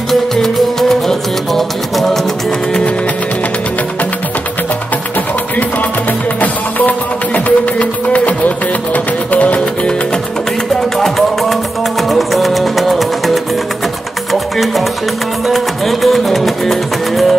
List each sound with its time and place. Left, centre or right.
0.1 s music: centre
6.4 s music: left
11.0 s music: centre